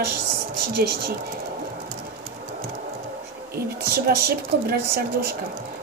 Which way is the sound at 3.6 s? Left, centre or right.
Right.